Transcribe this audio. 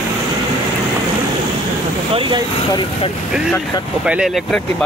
Sorry guys, sorry, cut cut cut. वो पहले electric थी।